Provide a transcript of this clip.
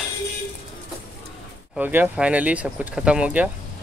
हो गया फाइनली, सब कुछ ख़त्म हो गया।